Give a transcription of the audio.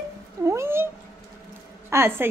Oui. Ah, ça y